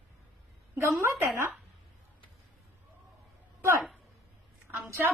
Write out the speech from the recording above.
गंमत आहे ना? पण आमच्या